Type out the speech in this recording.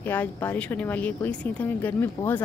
कि आज बारिश होने वाली है, कोई सीन था, गर्मी बहुत।